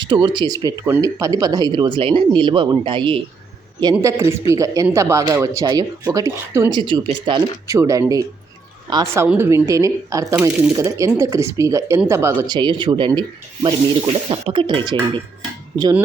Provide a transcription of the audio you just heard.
Store చేసి పెట్టుకోండి. 10-15 రోజులైనా నిల్వ ఉంటాయి. ఎంత క్రిస్పీగా ఎంత బాగా వచ్చాయో ఒకటి తుంచి చూపిస్తాను చూడండి. ఆ సౌండ్ వింటేనే అర్థమవుతుంది కదా ఎంత క్రిస్పీగా ఎంత బాగా వచ్చాయో చూడండి. మరి మీరు కూడా తప్పక ట్రై చేయండి. జొన్న.